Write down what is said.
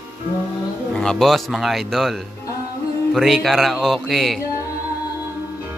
Mga boss, mga idol, free karaoke.